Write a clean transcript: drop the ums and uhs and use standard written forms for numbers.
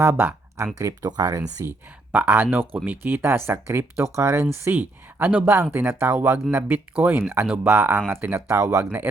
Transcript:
Ba ang cryptocurrency? Paano kumikita sa cryptocurrency? Ano ba ang tinatawag na Bitcoin? Ano ba ang tinatawag na